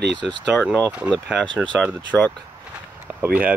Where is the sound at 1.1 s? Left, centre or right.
Centre.